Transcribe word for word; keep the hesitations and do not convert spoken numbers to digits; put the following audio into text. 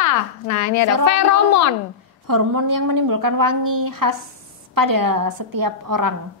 Nah, ini ada feromon. Hormon yang menimbulkan wangi khas pada setiap orang.